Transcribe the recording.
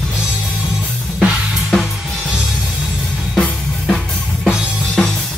(no speech)